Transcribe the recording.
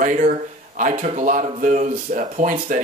Writer. I took a lot of those points that